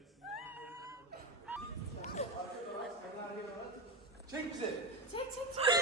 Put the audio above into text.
Çek bizi. Çek çek çek.